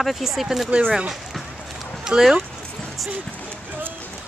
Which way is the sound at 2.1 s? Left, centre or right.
Right.